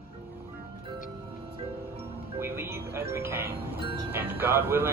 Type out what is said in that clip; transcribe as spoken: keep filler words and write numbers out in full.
We leave as we came, and God willing.